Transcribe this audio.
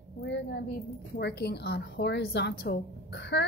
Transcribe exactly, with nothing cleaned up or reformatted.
We're gonna be working on horizontal curves.